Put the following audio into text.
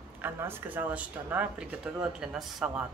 Она сказала, что она приготовила для нас салат.